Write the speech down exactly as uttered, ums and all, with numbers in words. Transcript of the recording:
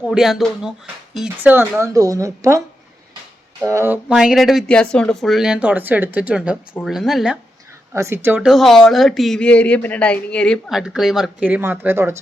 കൂടിയാന്ന് തോന്നുന്നു, ഈച്ച വന്നതെന്ന് തോന്നുന്നു. ഇപ്പം ഭയങ്കരമായിട്ട് വ്യത്യാസമുണ്ട്. ഫുൾ ഞാൻ തുടച്ചെടുത്തിട്ടുണ്ട്. ഫുള്ളെന്നല്ല, sit out, hall, T V area, പിന്നെ ഡൈനിങ് ഏരിയയും അടുക്കളയും വർക്ക് ഏരിയയും മാത്രമേ തുടച്ചു.